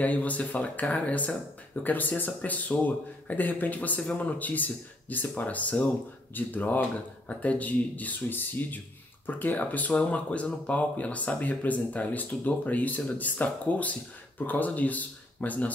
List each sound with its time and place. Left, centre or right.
0.0 s speech: left